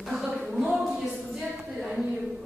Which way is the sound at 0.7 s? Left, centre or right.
Centre.